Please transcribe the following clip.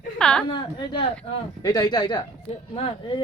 না, এটা। এটা এটা এটা। না, এই।